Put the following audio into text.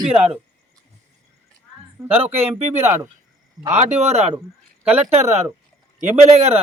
రాడు సార్, ఒక ఎంపీపీ రాడు, ఆర్డీఓ రాడు, కలెక్టర్ రాడు, ఎమ్మెల్యే గారు రాడు.